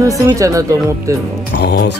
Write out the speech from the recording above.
すみちゃんだと思ってんの？ああ。